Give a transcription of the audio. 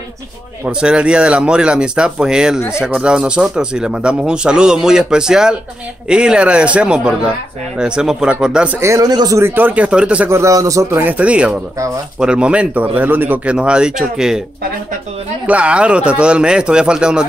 Por ser el Día del Amor y la Amistad, pues él se ha acordado de nosotros y le mandamos un saludo muy especial y le agradecemos, ¿verdad? Le agradecemos por acordarse. Es el único suscriptor que hasta ahorita se ha acordado de nosotros en este día, ¿verdad? Por el momento, ¿verdad? Es el único que nos ha dicho que... Está todo el mes. Claro, está todo el mes, todavía faltan unos